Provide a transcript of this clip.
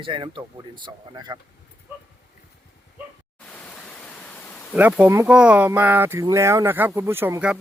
ไม่ใช่น้ำตกภูดินสอนะครับ แล้วผมก็มาถึงแล้วนะครับ คุณผู้ชมครับ